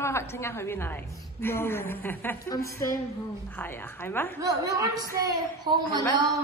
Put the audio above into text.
陣間去邊啊你？ Nowhere. I'm staying home. 係啊，係咩？ We're gonna stay home alone.